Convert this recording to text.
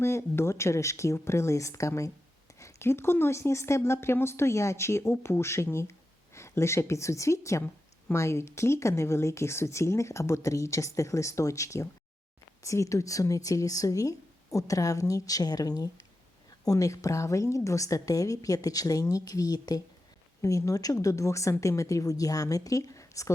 До черешків прилистками. Квітконосні стебла прямостоячі, опушені. Лише під суцвіттям мають кілька невеликих суцільних або трійчастих листочків. Цвітуть суниці лісові у травні-червні. У них правильні двостатеві п'ятичленні квіти. Віночок до 2 см у діаметрі.